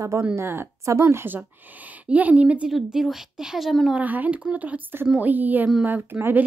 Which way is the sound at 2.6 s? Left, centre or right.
Centre.